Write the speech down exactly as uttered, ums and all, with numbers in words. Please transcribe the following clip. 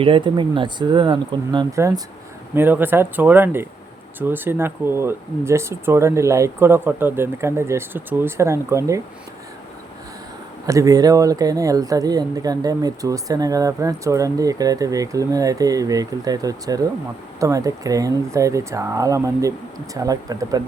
Video అయితే మీకు నచ్చుతుంది అనుకుంటున్నాను ఫ్రెండ్స్. మీరు ఒకసారి చూడండి, చూసి నాకు జస్ట్ చూడండి, లైక్ కూడా కొట్టొద్దు, ఎందుకంటే జస్ట్ చూసారనుకోండి అది వేరే వాళ్ళకైనా వెళ్తుంది. ఎందుకంటే మీరు చూస్తేనే కదా ఫ్రెండ్స్. చూడండి, ఇక్కడైతే వెహికల్ మీద అయితే ఈ వెహికల్తో అయితే వచ్చారు. మొత్తం అయితే క్రేన్లతో అయితే చాలామంది చాలా పెద్ద పెద్ద.